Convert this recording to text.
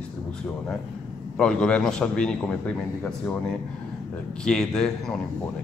Distribuzione, però il governo Salvini come prime indicazioni chiede, non impone,